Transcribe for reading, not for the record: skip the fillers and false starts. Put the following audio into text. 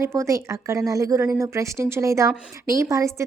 పారిపోతే అక్కడ నలుగురు నిన్ను ప్రశ్నించలేదా? నీ పరిస్థితి.